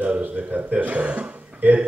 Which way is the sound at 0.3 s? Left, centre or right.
Right.